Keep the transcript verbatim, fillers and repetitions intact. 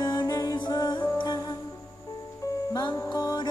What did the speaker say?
Giờ này vỡ tan mang cô.